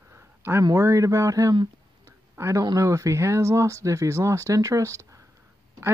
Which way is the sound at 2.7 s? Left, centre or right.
Right.